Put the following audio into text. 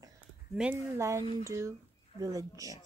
Minlandu Village.